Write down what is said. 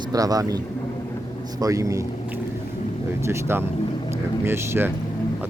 Sprawami swoimi gdzieś tam w mieście. A